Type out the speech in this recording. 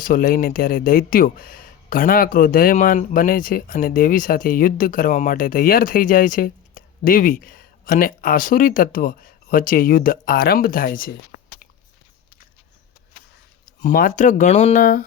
લઈને ત્યારે દૈત્યો ઘણા ક્રોધયમાન બને છે અને દેવી સાથે યુદ્ધ કરવા માટે તૈયાર થઈ જાય છે. દેવી અને આસુરી તત્વ વચ્ચે યુદ્ધ આરંભ થાય છે. માત્ર ગણોના.